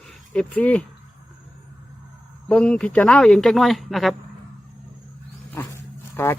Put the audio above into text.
เอฟซี เบิ่งพิจารณาเอาเองจักหน่อยนะครับ ถ้า